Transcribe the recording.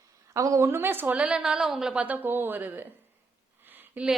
அவங்க ஒண்ணுமே சொல்லலைனாலும் அவங்கள பார்த்தா கோவம் வருது இல்லையா?